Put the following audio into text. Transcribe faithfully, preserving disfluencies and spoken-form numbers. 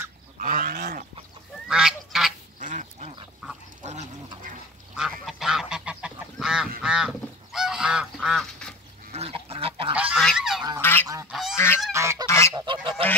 (no speech)